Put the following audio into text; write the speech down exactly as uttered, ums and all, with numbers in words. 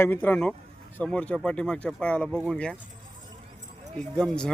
मित्रांनो, समोरच्या पाठीमागच्या पायाला बघून घ्या, एकदम झ.